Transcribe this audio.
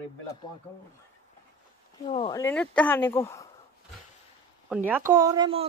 Vielä paikalla. Joo, eli nyt tähän niinku on jakoremontti.